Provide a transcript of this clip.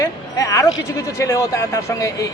আরও কিছু কিছু ছেলেও তার সঙ্গে।